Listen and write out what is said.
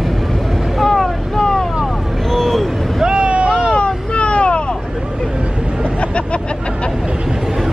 Oh no! Oh no!